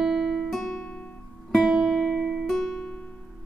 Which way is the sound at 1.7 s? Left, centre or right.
Centre.